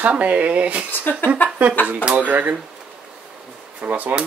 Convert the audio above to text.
Kame. Risen Teledragon. For +1.